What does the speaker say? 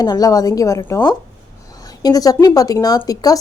நல்லா வதங்கி வரட்டும். இந்த சட்னி பார்த்திங்கன்னா திக்காக.